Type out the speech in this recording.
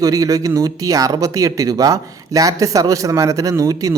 ഒരു കിലോയ്ക്ക് 168 രൂപ. ലാറ്റക്സ് 60 ശതമാനത്തിന് 100.